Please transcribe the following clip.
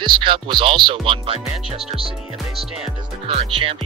This cup was also won by Manchester City and they stand as the current champions.